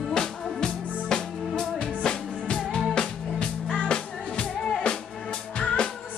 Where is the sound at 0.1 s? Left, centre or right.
Centre.